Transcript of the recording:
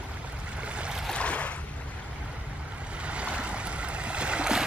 (no speech)